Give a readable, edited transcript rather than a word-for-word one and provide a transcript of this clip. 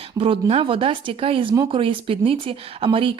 Брудна вода стікає з мокрої спідниці, а Марійка.